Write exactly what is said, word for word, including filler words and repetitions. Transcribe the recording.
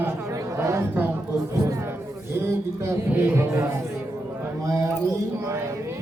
অবস্থান করছেন। হে গীতাশ্রী ভগবান, তোমায় আমি।